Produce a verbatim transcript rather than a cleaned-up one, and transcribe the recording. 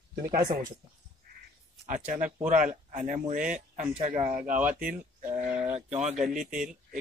तुम्ही काय सांगू शकता? अचानक पूर आल- आल्यामुळे आमच्या गा गावातील अ, किंवा गल्लीतील.